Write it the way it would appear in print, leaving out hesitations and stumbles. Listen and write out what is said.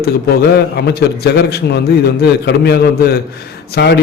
போக அமைச்சர் ஜெகரக்ஷன் வந்து இது வந்து கடுமையாக வந்து சாடி.